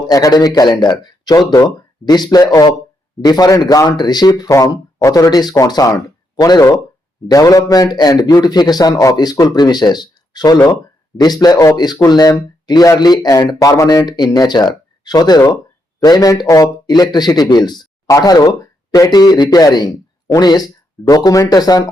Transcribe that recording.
Academic calendar. 14, display of different grant received from authorities concerned. 15, development and beautification of school premises. 16, display of school name clearly and permanent in nature. 17, payment of electricity bills. 18, petty repairing. 19, documentation.